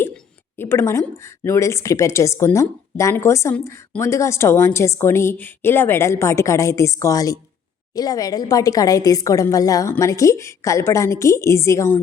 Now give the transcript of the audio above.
ఇప్పుడు మనం noodles prepare చేసుకుందాం. దానికోసం ముందుగా స్టవ్ ఆన్ చేసుకొని ఇలా వెడల్పాటి కడాయి తీసుకోవాలి. ఇలా వెడల్పాటి కడాయి తీసుకోవడం వల్ల మనకి కలపడానికి ఈజీగా ఉంటుంది.